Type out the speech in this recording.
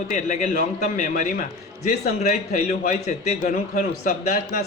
એટલે કે long term મેમરીમાં જે સંગ્રહિત થયેલું હોય છે તે ઘણું ખરું શબ્દાર્થના.